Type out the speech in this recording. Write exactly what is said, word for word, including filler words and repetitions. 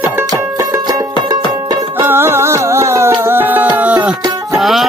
আ।